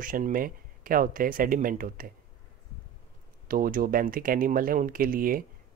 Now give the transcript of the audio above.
Ocean में क्या होते हैं, सेडिमेंट होते हैं। तो जो बेंथिक एनिमल है उनके लिए